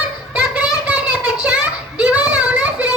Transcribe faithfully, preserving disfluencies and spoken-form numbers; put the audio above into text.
तक्रार करण्यापेक्षा दिवा लावणं.